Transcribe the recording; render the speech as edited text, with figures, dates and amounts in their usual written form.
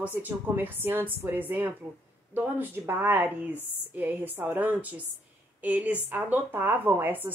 Você tinha comerciantes, por exemplo, donos de bares e restaurantes, eles adotavam essas